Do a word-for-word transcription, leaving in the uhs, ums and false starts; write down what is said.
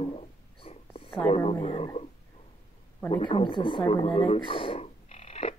Cyberman. When it comes to cybernetics.